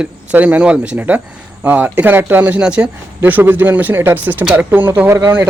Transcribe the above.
Sorry manual machine এটা। আর এখানে একটা মেশিন আছে 150 পিস ডিমের মেশিন। এটার সিস্টেমটা আরেকটু উন্নত হওয়ার কারণে এটা।